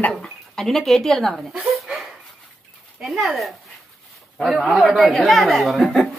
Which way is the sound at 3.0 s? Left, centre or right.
Centre.